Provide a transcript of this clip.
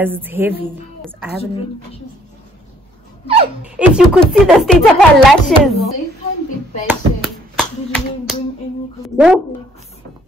As it's heavy. I haven't. If you could see the state of her lashes. You can't be patient. Did you bring any No.